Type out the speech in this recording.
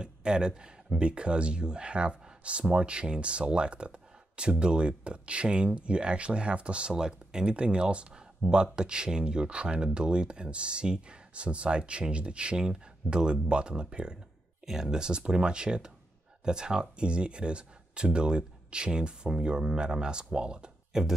Edit because you have smart chain selected. To delete the chain, you actually have to select anything else but the chain you're trying to delete, and see, since I changed the chain, delete button appeared. And this is pretty much it. That's how easy it is to delete chain from your MetaMask wallet. If this